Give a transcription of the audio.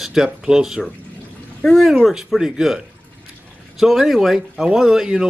Step Closer. It really works pretty good. So anyway, I want to let you know.